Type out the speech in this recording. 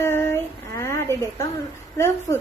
ยเด็กๆต้องเริ่มฝึก